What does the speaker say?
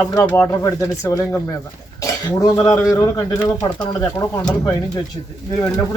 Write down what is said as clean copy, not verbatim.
Drop water పడుతుంది శివలింగం మీద. 360 రోజులు కంటిన్యూగా పడుతూ ఉండదు. ఎక్కడో కొండల పైనుంచి వచ్చింది. మీరు వెళ్ళినప్పుడు.